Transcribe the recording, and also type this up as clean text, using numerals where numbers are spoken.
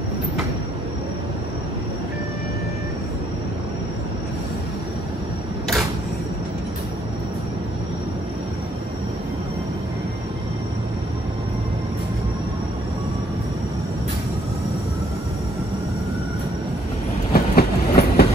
(no speech)